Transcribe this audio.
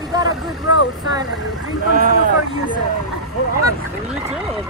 We got a good road finally. Dream comes true for you, sir. For us, for you too.